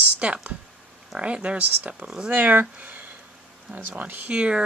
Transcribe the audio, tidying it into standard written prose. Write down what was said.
Step. All right, there's a step over there. There's one here.